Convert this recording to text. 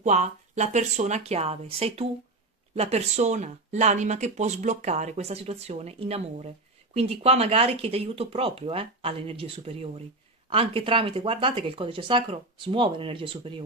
Qua la persona chiave, sei tu, la persona, l'anima che può sbloccare questa situazione in amore. Quindi qua magari chiedi aiuto proprio alle energie superiori, anche tramite, guardate che il codice sacro smuove le energie superiori.